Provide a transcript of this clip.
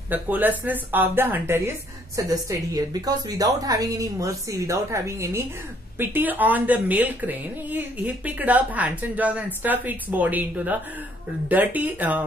The callousness of the hunter is suggested here, because without having any mercy, without having any pity on the male crane, he picked up Handsome George and stuffed its body into the dirty